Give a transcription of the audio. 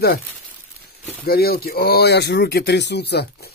Да, горелки. Ой, аж руки трясутся.